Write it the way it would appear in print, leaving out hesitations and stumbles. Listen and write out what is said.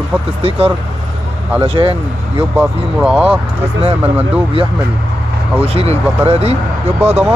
بنحط sticker علشان يبقى في مراعاة أثناء ما المندوب يحمل أو يشيل البطارية دي، يبقى ضمان.